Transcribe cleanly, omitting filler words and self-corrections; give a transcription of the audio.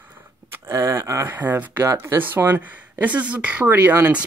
I have got this one. This is a pretty uninspired.